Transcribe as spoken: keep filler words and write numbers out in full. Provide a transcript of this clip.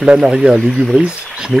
Planaria lugubris, Schmidt.